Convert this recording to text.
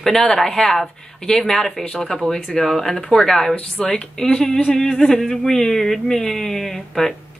But now that I have, I gave Matt a facial a couple weeks ago, and the poor guy was just like, this is weird, me. But